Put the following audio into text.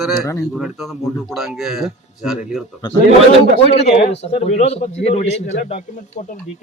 ಇದು ನಡೀತದ, ಮುಂದೆ ಕೂಡ ಹಂಗೆ ಜಾರಿಯಲ್ಲಿ ಇರ್ತದೆ. ಸರ್, ವಿರೋಧ ಪಕ್ಷದವರಿಗೆ ಡಾಕ್ಯುಮೆಂಟ್ಸ್ ಕೊಟ್ಟರು ಡಿ.